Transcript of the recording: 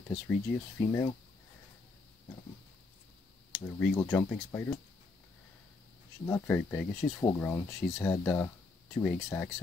Regius, female. The regal jumping spider. She's not very big. She's full grown. She's had two egg sacs.